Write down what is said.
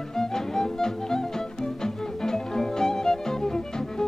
(no speech)